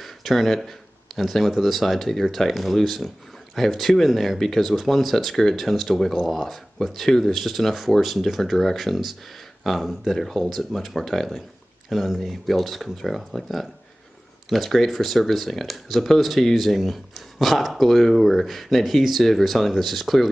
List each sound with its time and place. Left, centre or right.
0.0 s speech: centre